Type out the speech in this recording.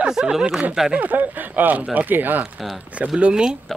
Sebelum ni kau sultan eh. Ah, okey, ha. Sebelum ni Tak.